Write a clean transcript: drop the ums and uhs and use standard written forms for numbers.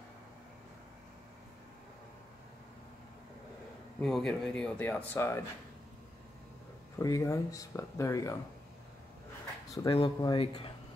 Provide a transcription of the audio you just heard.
We will get a video of the outside for you guys, but there you go. So they look like.